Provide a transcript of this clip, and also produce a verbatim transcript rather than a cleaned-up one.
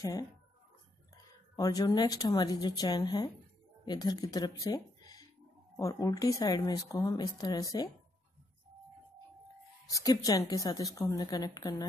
छः। और जो नेक्स्ट हमारी जो चैन है इधर की तरफ से और उल्टी साइड में इसको हम इस तरह से स्किप चैन के साथ इसको हमने कनेक्ट करना है।